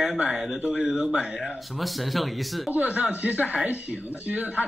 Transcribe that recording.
该买的东西都买上。什么神圣仪式？操作上其实还行，其实它。